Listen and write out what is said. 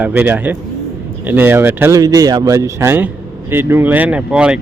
ભર્યા છે, એને હવે ઠલવી દઈએ આ બાજુ છાંયે. એ ડુંગળી એને પોળી.